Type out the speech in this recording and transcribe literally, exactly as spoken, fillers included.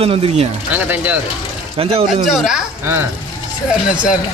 வந்திருக்கீங்க? நாங்கள் தஞ்சாவூர். தஞ்சாவூர்லேருந்து. ஆ. சரிண்ணா சரிண்ணா.